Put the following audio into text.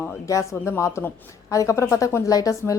Case வந்து மாற்றணும். அதுக்கப்புறம் பார்த்தா கொஞ்சம் லைட்டாக ஸ்மெல்.